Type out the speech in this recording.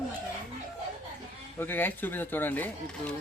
Okay guys, చూపిస్తా చూడండి. ఇప్పుడు.